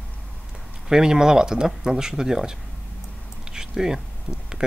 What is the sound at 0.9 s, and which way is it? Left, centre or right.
Speech, centre.